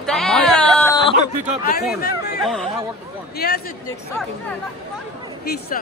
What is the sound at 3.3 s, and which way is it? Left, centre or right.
Speech, left.